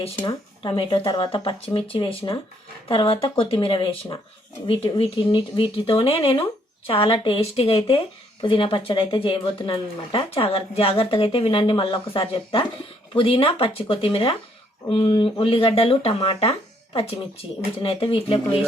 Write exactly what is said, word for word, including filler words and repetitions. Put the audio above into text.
వేసిన టమాటో, తర్వాత పచ్చిమిర్చి వేసిన, తర్వాత కొత్తిమీర వేసిన. వీటి వీటిని వీటితోనే నేను చాలా టేస్టీగా అయితే పుదీనా పచ్చడి అయితే చేయబోతున్నాను అనమాట. జాగ్రత్త జాగ్రత్తగా అయితే వినండి, మళ్ళీ ఒకసారి చెప్తా. పుదీనా, పచ్చి కొత్తిమీర, ఉల్లిగడ్డలు, టమాటా, పచ్చిమిర్చి వీటిని అయితే వీటిలోకి వేసి.